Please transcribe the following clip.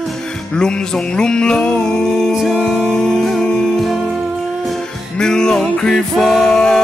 Lum zong lum lo min lawng Khrihfa.